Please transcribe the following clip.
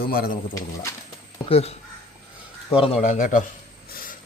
ഇവന്മാരെ നമുക്ക് തുറന്നു വിടാം. നമുക്ക് തുറന്നു വിടാം കേട്ടോ.